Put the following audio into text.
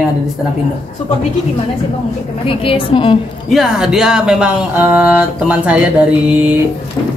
Yang ada di Stand Up Indo. Support Vicky gimana sih, Bang? Mungkin kemarin. Vicky. Ya, dia memang teman saya dari.